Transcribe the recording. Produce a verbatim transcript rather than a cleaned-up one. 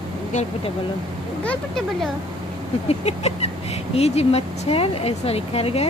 গল্পটা বলো। গল্পটা বলো। ये যে मच्छर, सॉरी, खरगोश।